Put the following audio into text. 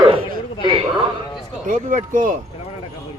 టోపీ పట్టుకో.